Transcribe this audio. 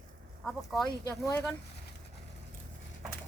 เอาปะกออีกจากหน่วยก่อน